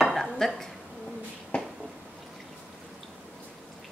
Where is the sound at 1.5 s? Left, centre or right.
Left.